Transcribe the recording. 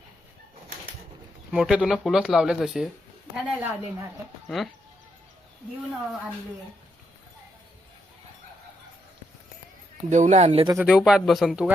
मोठे तुला फुलंच लावले जसे. नाही लावले ना. हं? देऊन आणले. देऊ नाही आणले तसं देव पाहत बसन तू.